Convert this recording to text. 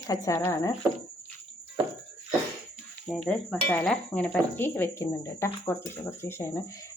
അച്ചാറാണ്. ഇത് മസാല ഇങ്ങനെ പറ്റി വെക്കുന്നുണ്ട് കേട്ടോ. കുറച്ച് കുറച്ച്.